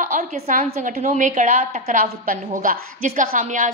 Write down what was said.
और किसान संगठनों में कड़ा टकराव उत्पन्न होगा, जिसका खामियाजा।